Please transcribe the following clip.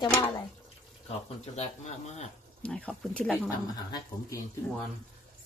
จะว่าอะไร ขอบคุณที่รักมากมาก ขอบคุณที่รัก ที่ มาก ทำอาหารให้ผมกินทุกวัน。